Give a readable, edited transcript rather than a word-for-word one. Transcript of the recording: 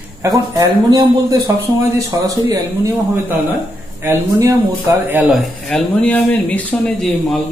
এখন অ্যালুমিনিয়াম বলতে সবসময় যে সরাসরি অ্যালুমিনিয়াম হবে তা নয়, অ্যালুমিনিয়াম ও তার অ্যালয়, অ্যালুমিনিয়ামের মিশ্রণে যে মাল।